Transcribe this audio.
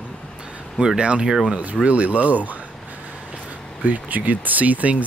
We were down here when it was really low, but you could see things.